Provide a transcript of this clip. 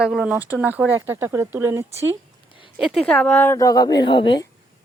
এগুলো নষ্ট না করে একটা একটা করে তুলে নিচ্ছি, এ থেকে আবার ডগা বের হবে।